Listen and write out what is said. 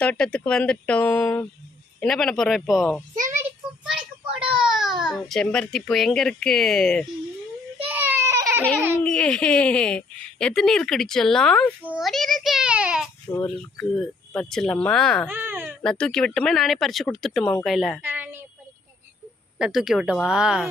தோட்டத்துக்கு வந்துட்டோம். என்ன பண்ண போகிறோம் இப்போ? செம்பருத்தி பூ எங்கே இருக்கு? எங்கே? எத்தனை இருக்குடி சொல்லலாம்? 4 இருக்கு. பறிச்சிடலாமா? நான் தூக்கி விட்டுமா? நானே பறிச்சு கொடுத்துட்டுமா உன் கையில்? நான் தூக்கி விட்டவா?